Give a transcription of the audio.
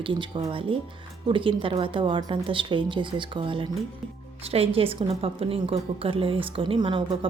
ఉడికించుకోవాలి. ఉడికిన తర్వాత వాటర్ అంతా స్ట్రెయిన్ చేసేసుకోవాలండి. స్ట్రెయిన్ చేసుకున్న పప్పుని ఇంకో కుక్కర్లో వేసుకొని మనం ఒక్కొక్క